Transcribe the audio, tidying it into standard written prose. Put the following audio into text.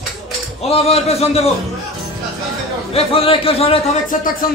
On va avoir besoin de vous. Il faudrait que j'arrête avec cet accent.